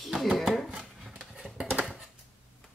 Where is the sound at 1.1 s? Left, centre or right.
Centre.